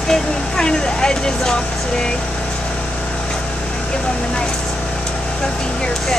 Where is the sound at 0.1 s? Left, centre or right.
Centre.